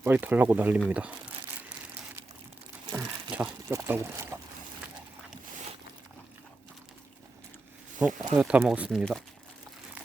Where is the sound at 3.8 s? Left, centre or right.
Right.